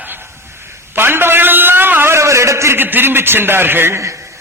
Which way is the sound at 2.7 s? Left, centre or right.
Right.